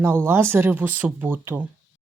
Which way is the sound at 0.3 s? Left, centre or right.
Right.